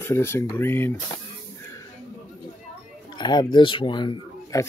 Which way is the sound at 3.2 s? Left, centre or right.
Centre.